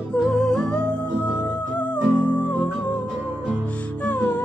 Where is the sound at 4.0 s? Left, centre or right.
Centre.